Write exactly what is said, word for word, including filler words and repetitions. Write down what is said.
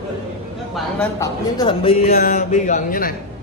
Các bạn nên tập những cái hình bi bi gần như này.